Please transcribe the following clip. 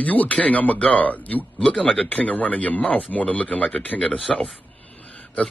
You a king, I'm a god. You looking like a king of running your mouth more than looking like a king of the South. That's